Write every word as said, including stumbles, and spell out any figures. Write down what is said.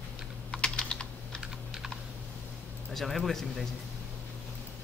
다시 한번 해보겠습니다. 이제.